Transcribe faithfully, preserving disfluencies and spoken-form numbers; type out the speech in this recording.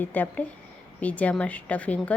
રીતે આપણે પીઝામાં સ્ટફિંગ.